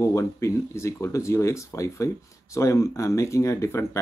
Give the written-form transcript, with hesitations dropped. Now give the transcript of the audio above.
pin is equal to 0x55. So I am making a different